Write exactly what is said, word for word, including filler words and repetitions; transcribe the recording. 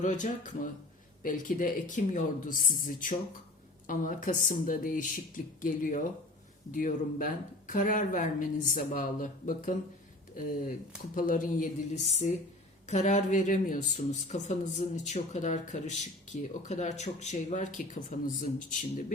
Yoracak mı? Belki de Ekim yordu sizi çok ama Kasım'da değişiklik geliyor diyorum ben. Karar vermenize bağlı. Bakın e, kupaların yedilisi, karar veremiyorsunuz. Kafanızın içi o kadar karışık ki, o kadar çok şey var ki kafanızın içinde.